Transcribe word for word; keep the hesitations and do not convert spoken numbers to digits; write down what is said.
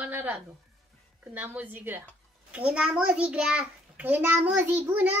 Oana Radu, când am o zi grea. Când am o zi grea, când am o zi bună.